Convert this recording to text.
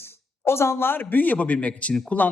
Ozanlar büyü yapabilmek için kullandıkları